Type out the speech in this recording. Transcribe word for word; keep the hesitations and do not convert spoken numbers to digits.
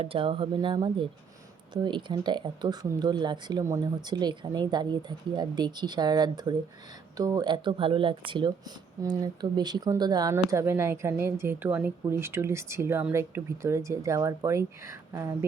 যাওয়া হবে না আমাদের। তো এখানটা এত সুন্দর লাগছিল, মনে হচ্ছিলো এখানেই দাঁড়িয়ে থাকি আর দেখি সারা রাত ধরে। তো এত ভালো লাগছিল। তো বেশিক্ষণ তো দাঁড়ানো যাবে না এখানে, যেহেতু অনেক পুলিশ টুলিশ ছিল। আমরা একটু ভিতরে যাওয়ার পরেই।